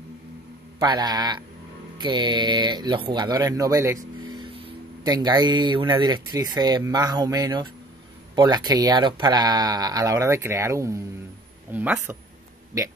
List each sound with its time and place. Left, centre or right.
0.7 s speech: centre